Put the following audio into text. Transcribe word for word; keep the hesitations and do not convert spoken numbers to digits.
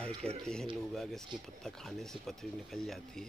है। कहते हैं लोग आगे इसके पत्ता खाने से पथरी निकल जाती है।